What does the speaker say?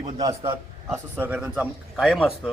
असतात. असं सहकार्य त्यांचं कायम असतं.